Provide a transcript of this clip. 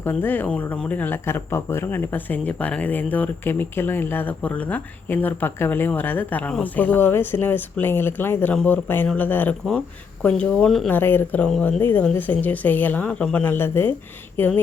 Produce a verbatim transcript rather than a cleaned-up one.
வந்து உங்களோட முடி நல்லா கருப்பாக போயிடும். கண்டிப்பாக செஞ்சு பாருங்கள். இது எந்த ஒரு கெமிக்கலும் இல்லாத பொருள் தான். எந்த ஒரு பக்க விளைவும் வராது. தாராளமாக. பொதுவாகவே சின்ன வயசு பிள்ளைங்களுக்கெல்லாம் இது ரொம்ப ஒரு பயனுள்ளதாக இருக்கும். கொஞ்சோண்டு நிறைய இருக்கிறவங்க வந்து இதை வந்து செஞ்சு செய்யலாம், ரொம்ப நல்லது. இது வந்து.